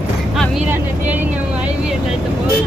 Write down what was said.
આ મીરાને તેડીને હું આવી એટલે તો બહુ.